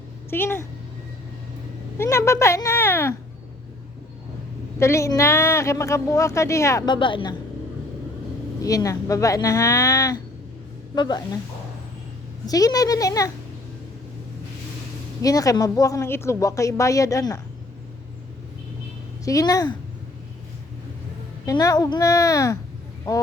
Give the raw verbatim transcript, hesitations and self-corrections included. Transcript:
Sige na. Sige na, baba na. Dali na, kay makabuak ka diha, baba na. Sige na, baba na ha. Baba na. Sige na, dali na. Sige na, kay mabuak ng itlog, wa kay ibayad ana. Sige na. Kinaog na.